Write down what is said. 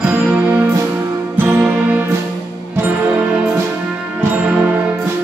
(no speech)